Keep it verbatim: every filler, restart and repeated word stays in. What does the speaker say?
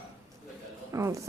Oldu.